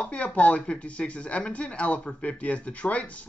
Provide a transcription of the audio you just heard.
Paulie 56 has Edmonton, Elifer 50 has Detroit,